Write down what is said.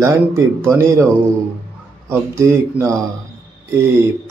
Line पे बने रहो। अब देखना ए।